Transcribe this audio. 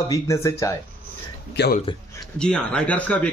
Weakness है चाय, क्या बोलते हैं? जी हाँ, राइडर्स का भी।